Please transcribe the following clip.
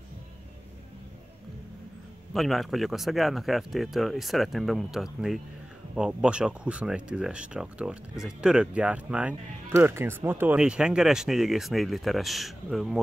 Nagy Márk vagyok a Szegárna Kft-től, és szeretném bemutatni a Basak 2110-es traktort. Ez egy török gyártmány, Perkins motor, 4 hengeres, 4,4 literes.